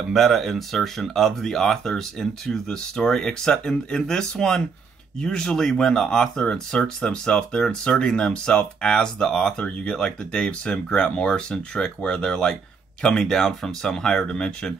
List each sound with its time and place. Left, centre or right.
0.1 s speech: centre